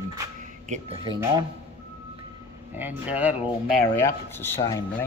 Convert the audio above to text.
Get the thing on, and that'll all marry up. It's the same length.